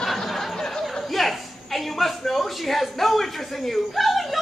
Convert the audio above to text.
Yes, and you must know she has no interest in you. How in